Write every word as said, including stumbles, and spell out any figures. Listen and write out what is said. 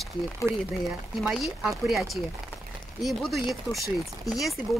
Куриные, не мои, а курячие. И буду их тушить. И если бы